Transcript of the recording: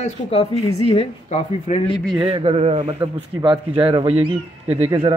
इसको काफ़ी इजी है, काफ़ी फ्रेंडली भी है। अगर मतलब उसकी बात की जाए रवैये की, ये देखें ज़रा।